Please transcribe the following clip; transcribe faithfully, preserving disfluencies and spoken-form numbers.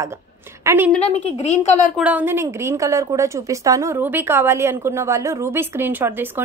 And ఇందులో మీకు green colour కూడా ఉంది, నేను గ్రీన్ కలర్ కూడా చూపిస్తాను. రూబీ కావాలి అనుకున్న వాళ్ళు ruby screen shot తీసుకోండి.